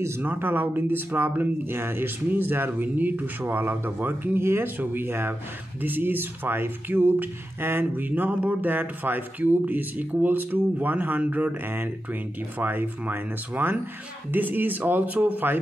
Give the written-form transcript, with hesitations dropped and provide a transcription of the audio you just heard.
Is not allowed in this problem. It means that we need to show all of the working here. So we have this is 5 cubed, and we know about that 5 cubed is equals to 125 minus 1. This is also 5.